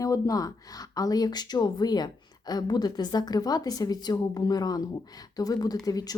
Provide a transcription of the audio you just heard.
Одна. Але якщо ви будете закриватися від цього бумерангу, то ви будете відчувати.